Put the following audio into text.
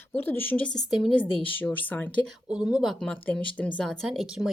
Burada düşünce sisteminiz değişiyor sanki. Olumlu bakmak demiştim zaten. Ekim